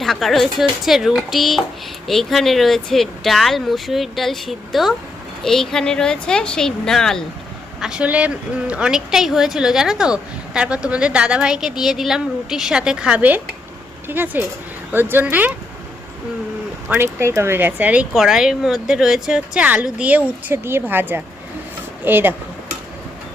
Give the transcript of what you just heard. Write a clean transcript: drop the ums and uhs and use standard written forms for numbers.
ঢাকা রয়েছে হচ্ছে রুটি, এইখানে রয়েছে ডাল, মুসুরির ডাল সিদ্ধ, এইখানে রয়েছে সেই নাল। আসলে অনেকটাই হয়েছিল জানো তো, তারপর তোমাদের দাদাভাইকে দিয়ে দিলাম, রুটির সাথে খাবে, ঠিক আছে, ওর জন্যে অনেকটাই কমে গেছে। আর এই কড়াইয়ের মধ্যে রয়েছে হচ্ছে আলু দিয়ে উচ্ছে দিয়ে ভাজা, এই দেখো।